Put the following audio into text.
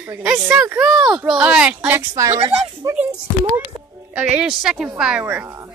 That's so cool. Bro, all right, next firework. Look at that freaking smoke. Okay, here's second firework.